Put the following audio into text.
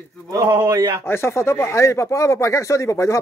Olha. Aí só faltou. Aí, papai, papai, o que é que o senhor diz, papai? Do